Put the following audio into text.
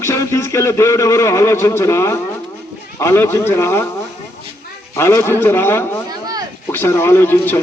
క్షణం తీసుకెళ్లే దేవుడు ఎవరు? ఆలోచించరా? ఆలోచించరా? ఆలోచించరా? ఒకసారి ఆలోచించండి.